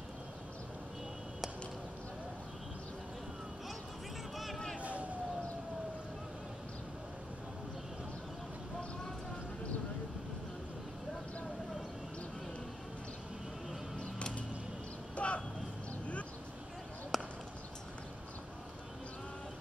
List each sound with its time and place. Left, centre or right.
4.7 s emergency vehicle: right
13.9 s a sound: left
17.1 s chop: centre